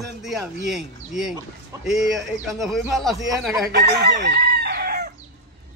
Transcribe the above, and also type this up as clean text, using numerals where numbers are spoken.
Sentía bien, bien. Y cuando fuimos a la ciénaga, que dice.